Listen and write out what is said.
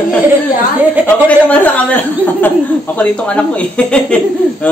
O, pakita mo na sa camera. Ako dito ang anak ko eh.